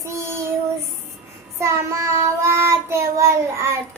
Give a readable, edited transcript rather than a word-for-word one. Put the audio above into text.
Samawati wal ard.